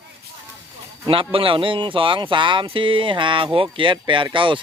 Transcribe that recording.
นับเบิ่งแล้ว 1 2 3 4 5 6 7 8 9